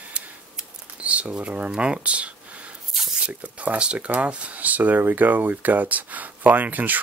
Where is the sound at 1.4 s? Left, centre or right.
Right.